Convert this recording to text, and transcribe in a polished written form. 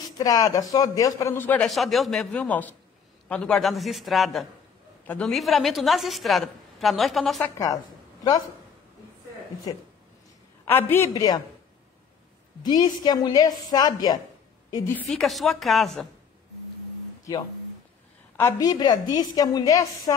Estrada, só Deus para nos guardar. Só Deus mesmo, viu, irmãos? Para nos guardar nas estradas. Está dando livramento nas estradas. Para nós, para nossa casa. Próximo. 27. A Bíblia diz que a mulher sábia edifica a sua casa. Aqui, ó. A Bíblia diz que a mulher sábia